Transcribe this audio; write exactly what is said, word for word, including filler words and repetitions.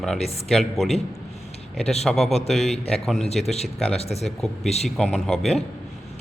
আমরা স্ক্যাল্ড বলি। এটা স্বভাবতই এখন যেহেতু শীতকাল আসতেছে, খুব বেশি কমন হবে।